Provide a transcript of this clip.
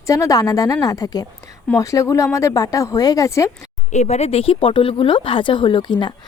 যেন দানা দানা না থাকে। মশলাগুলো আমাদের বাটা হয়ে গেছে। এবারে দেখি পটলগুলো ভাজা হলো কি না।